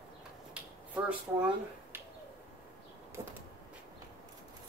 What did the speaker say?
First one.